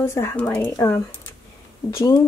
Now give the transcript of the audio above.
I have my jeans.